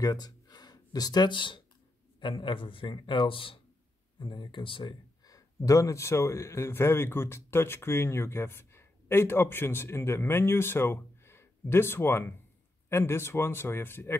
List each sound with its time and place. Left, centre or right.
0.0 s speech: left
4.2 s a man's voice: left